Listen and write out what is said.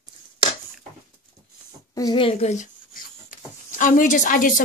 It's really good. And we just added some.